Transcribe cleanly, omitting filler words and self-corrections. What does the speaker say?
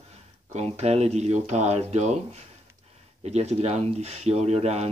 con pelle di leopardo e dietro grandi fiori orange.